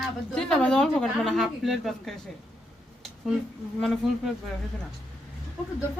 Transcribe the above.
3টা বাজে অল্প করে, মানে হাফ প্লেট ভাত খাইছে, ফুল মানে ফুল প্লেট ভাত খাইছে না।